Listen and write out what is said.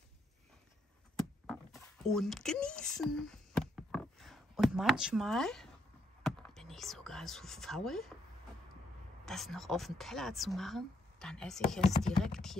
Und genießen. Und manchmal bin ich sogar zu faul, das noch auf den Teller zu machen. Dann esse ich es direkt hier.